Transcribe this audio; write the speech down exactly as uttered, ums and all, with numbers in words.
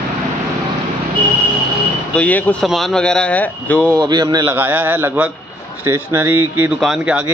तो ये कुछ सामान वगैरह है जो अभी हमने लगाया है, लगभग स्टेशनरी की दुकान के आगे।